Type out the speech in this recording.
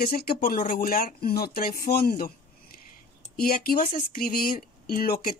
Es el que por lo regular no trae fondo. Y aquí vas a escribir lo que